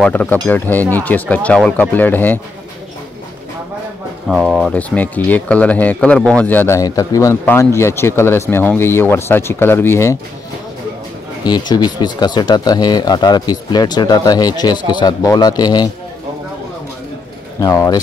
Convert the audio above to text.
Water का plate है, नीचे इसका चावल का प्लेट है। और इसमें कि ये कलर है, कलर बहुत ज़्यादा है, तकरीबन 5 या 6 कलर इसमें होंगे। ये वर्साची कलर भी है। ये 24 पीस का सेट आता है, 18 piece plate set आता है, 6 इसके साथ बॉल आते हैं। और।